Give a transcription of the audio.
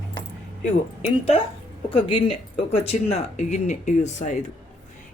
ఇగో ఇంత ఒక గిన్నె, ఒక చిన్న గిన్నె ఇగో సైజు.